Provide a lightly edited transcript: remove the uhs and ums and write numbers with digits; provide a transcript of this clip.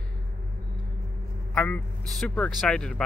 I'm super excited about